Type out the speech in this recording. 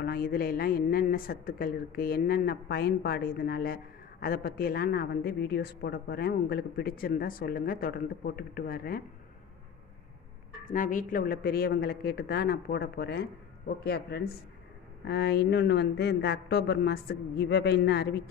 இதில் எல்லாம் என்னென்ன சத்துக்கள் இருக்குது, என்னென்ன பயன்பாடு இதனால், அதை பற்றியெல்லாம் நான் வந்து வீடியோஸ் போட போகிறேன். உங்களுக்கு பிடிச்சிருந்தா சொல்லுங்கள், தொடர்ந்து போட்டுக்கிட்டு வர்றேன். நான் வீட்டில் உள்ள பெரியவங்களை கேட்டு தான் நான் போட போகிறேன். ஓகே ஃப்ரெண்ட்ஸ், இன்னொன்று வந்து இந்த அக்டோபர் மாதத்துக்கு கிவ்அவே இன்னும் அறிவிக்க.